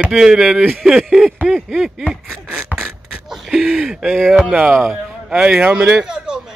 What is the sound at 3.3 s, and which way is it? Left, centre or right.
Speech, centre.